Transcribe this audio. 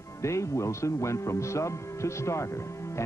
Dave Wilson went from sub to starter.